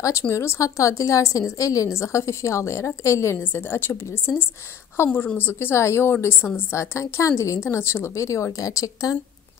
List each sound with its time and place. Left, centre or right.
0.0 s a woman's voice: left